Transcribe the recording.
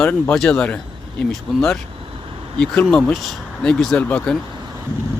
Bacaları imiş bunlar. Yıkılmamış. Ne güzel bakın.